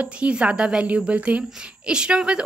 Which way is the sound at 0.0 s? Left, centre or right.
Centre.